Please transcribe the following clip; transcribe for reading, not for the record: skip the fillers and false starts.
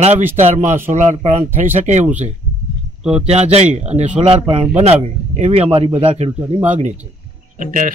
ઘણા વિસ્તારમાં solar plant થઈ શકે એવું છે, તો ત્યાં જઈ અને સોલાર પ્લાન્ટ બનાવે એવી અમારી બધા ખેડૂતોની માગણી છે. અત્યારે.